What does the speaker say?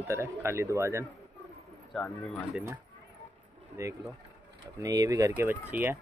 है काली दुबाजन चांदनी मादिन है, देख लो अपने ये भी घर के बच्ची है।